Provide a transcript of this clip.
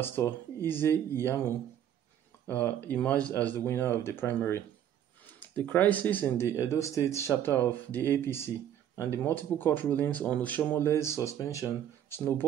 Pastor Ize-Iyamu emerged as the winner of the primary. The crisis in the Edo State chapter of the APC and the multiple court rulings on Oshiomhole's suspension snowballed.